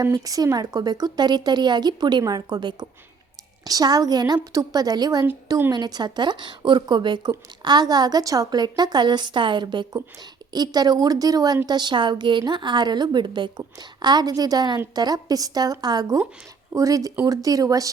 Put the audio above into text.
Mixie ಮಾಡ್ಕೋಬೇಕು, ತರಿ ತರಿಯಾಗಿ ಪುಡಿ ಮಾಡ್ಕೋಬೇಕು. ಶಾವಿಗೆನ ತುಪ್ಪದಲ್ಲಿ ಒಂದು 2 ಮಿನಿಟ್ಸ್ ಆ ಥರ ಹುರ್ಕೋಬೇಕು. ಆಗಾಗ ಚಾಕ್ಲೇಟ್ನ ಕಲಿಸ್ತಾ ಇರಬೇಕು. ಈ ಥರ ಹುರ್ದಿರುವಂಥ ಶಾವಿಗೆನ ಆರಲು ಬಿಡಬೇಕು. ಆರಿದ ನಂತರ ಪಿಸ್ತಾ ಹಾಗೂ ಹುರಿದಿರುವ.